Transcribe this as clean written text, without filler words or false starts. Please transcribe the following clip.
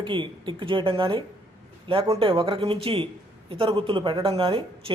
Tick చేయటం కానీ, లేకుంటే ఒకరికి మించి ఇతర గుర్తులు పెట్టడం కానీ.